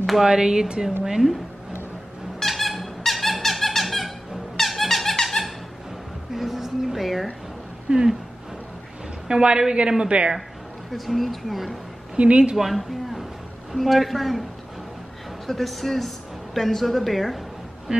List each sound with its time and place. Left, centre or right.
0.2 s a woman's voice: right
2.4 s squeak: centre
5.4 s squeak: left
6.3 s a sound: centre
7.9 s a woman's voice: right
9.3 s a woman's voice: right
10.9 s speech: centre
12.2 s a woman's voice: right
12.5 s a woman's voice: centre
15.4 s speech: centre